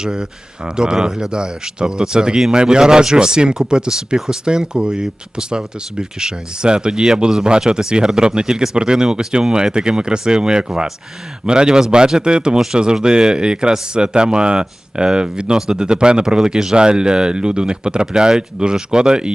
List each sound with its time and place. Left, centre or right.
0.0 s speech: centre